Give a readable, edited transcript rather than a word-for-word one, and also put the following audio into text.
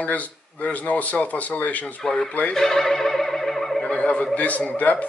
As there's no self-oscillations while you play and you have a decent depth.